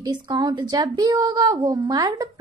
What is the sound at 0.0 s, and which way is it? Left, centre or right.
Speech, right.